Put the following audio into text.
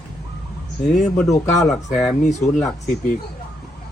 ทีนี้มาดู9หลักแสนมี0หลักสิบอีก